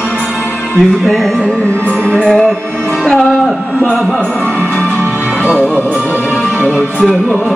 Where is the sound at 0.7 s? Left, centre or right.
Centre.